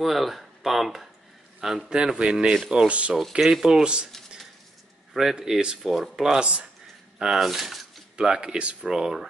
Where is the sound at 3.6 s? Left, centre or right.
Centre.